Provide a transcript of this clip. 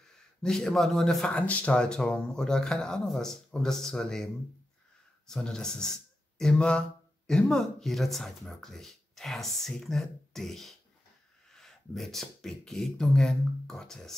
Nicht immer nur eine Veranstaltung oder keine Ahnung was, um das zu erleben, sondern das ist immer, immer, jederzeit möglich. Der Herr segne dich mit Begegnungen Gottes.